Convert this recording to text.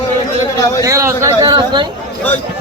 টাকা নাই।